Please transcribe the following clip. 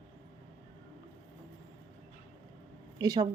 এসব।